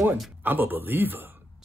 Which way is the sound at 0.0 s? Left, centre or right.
Right.